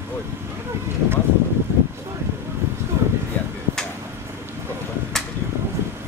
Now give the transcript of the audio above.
Oi.